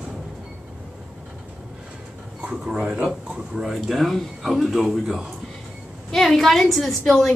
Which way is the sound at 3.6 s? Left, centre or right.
Centre.